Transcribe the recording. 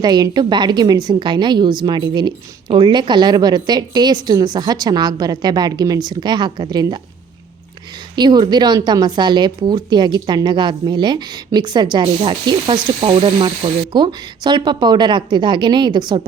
8 ಬ್ಯಾಡಗಿ ಮೆಣಸಿನ್ಕಾಯಿನ ಯೂಸ್ ಮಾಡಿದ್ದೀನಿ. ಒಳ್ಳೆ ಕಲರ್ ಬರುತ್ತೆ, ಟೇಸ್ಟನ್ನು ಸಹ ಚೆನ್ನಾಗಿ ಬರುತ್ತೆ ಬ್ಯಾಡಗಿ ಮೆಣಸಿನ್ಕಾಯಿ ಹಾಕೋದ್ರಿಂದ. ಈ ಹುರಿದಿರೋ ಅಂಥ ಮಸಾಲೆ ಪೂರ್ತಿಯಾಗಿ ತಣ್ಣಗಾದ ಮೇಲೆ ಮಿಕ್ಸರ್ ಜಾರಿಗೆ ಹಾಕಿ ಫಸ್ಟ್ ಪೌಡರ್ ಮಾಡ್ಕೋಬೇಕು. ಸ್ವಲ್ಪ ಪೌಡರ್ ಆಗ್ತಿದ್ದ ಹಾಗೆಯೇ ಇದಕ್ಕೆ ಸ್ವಲ್ಪ.